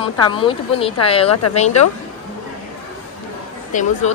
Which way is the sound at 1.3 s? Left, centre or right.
Left.